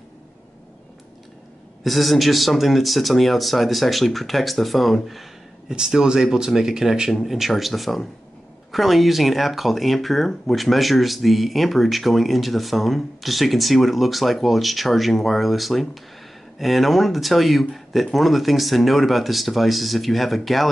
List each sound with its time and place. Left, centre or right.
1.8 s speech: centre
5.7 s speech: centre